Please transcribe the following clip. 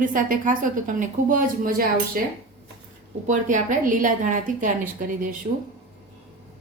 સાથે ખાશો તો તમને ખૂબ જ મજા આવશે. ઉપરથી આપણે લીલા ધાણાથી ગાર્નિશ કરી દઈશું.